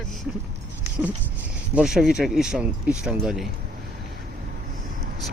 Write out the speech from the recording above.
Bolszewiczek, idź tam do niej.